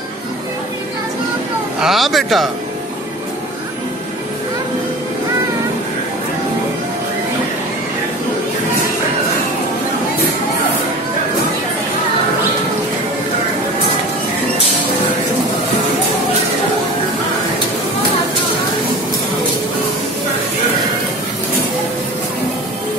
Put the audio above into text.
हाँ बेटा।